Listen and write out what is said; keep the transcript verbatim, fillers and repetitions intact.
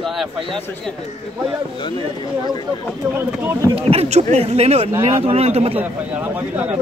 F I R अरे चुप नहीं, लेने लेना तो तो मतलब।